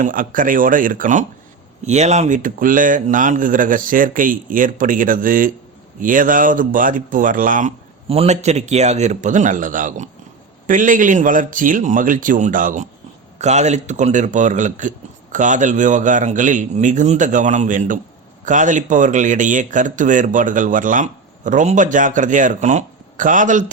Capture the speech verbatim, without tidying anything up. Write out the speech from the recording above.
அக்கறையோடு இருக்கணும். ஏழாம் வீட்டுக்குள்ளே நான்கு கிரக சேர்க்கை ஏற்படுகிறது. ஏதாவது பாதிப்பு வரலாம். முன்னெச்சரிக்கையாக இருப்பது நல்லதாகும். பிள்ளைகளின் வளர்ச்சியில் மகிழ்ச்சி உண்டாகும். காதலித்து கொண்டிருப்பவர்களுக்கு காதல் விவகாரங்களில் மிகுந்த கவனம் வேண்டும். காதலிப்பவர்களிடையே கருத்து வேறுபாடுகள் வரலாம். ரொம்ப ஜாக்கிரதையாக இருக்கணும். காதல்.